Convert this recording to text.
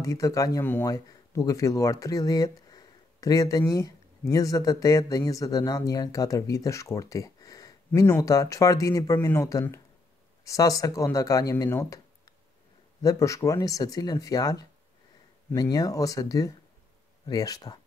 Ditë ka një muaj, duke filluar 30, 31, 28 dhe 29 një herë në 4 vite shkurti. Minuta, çfarë dini për minutën? Sa sekonda ka një minutë? Dhe përshkruani secilën fjalë me një ose dy rreshta.